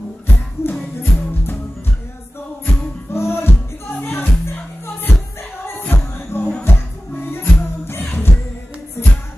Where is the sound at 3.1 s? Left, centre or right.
Left.